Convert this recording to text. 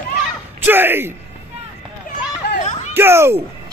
3, go!